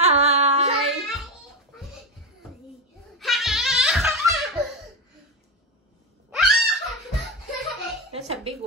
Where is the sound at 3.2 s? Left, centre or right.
Centre.